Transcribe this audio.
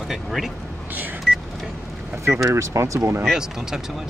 Okay, ready? Okay. I feel very responsible now. Yes, don't tap too much.